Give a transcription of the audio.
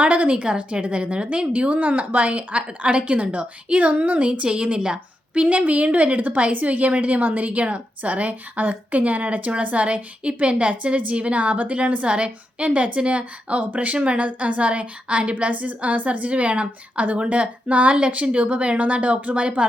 വാടക നീ കറക്റ്റായിട്ട് തരുന്നുണ്ടോ? നീ ഡ്യൂ അടയ്ക്കുന്നുണ്ടോ? ഇതൊന്നും നീ ചെയ്യുന്നില്ല. പിന്നെ വീണ്ടും എൻ്റെ അടുത്ത് പൈസ ചോദിക്കാൻ വേണ്ടി നീ വന്നിരിക്കുകയാണോ? സാറേ, അതൊക്കെ ഞാൻ അടച്ചോളാം സാറേ. ഇപ്പം എൻ്റെ അച്ഛൻ്റെ ജീവൻ ആപത്തിലാണ് സാറേ. എൻ്റെ അച്ഛന് ഓപ്പറേഷൻ വേണം സാറേ, ആൻറ്റിപ്ലാസ്റ്റിക് സർജറി വേണം. അതുകൊണ്ട് 4 ലക്ഷം രൂപ വേണമെന്നാണ് ഡോക്ടർമാർ.